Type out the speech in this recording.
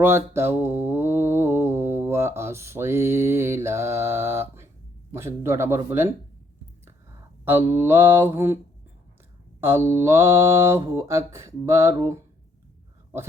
ওয়া আসীলা। মাসের দোয়াটা আবার বলেন। আল্লাহু আকবারু।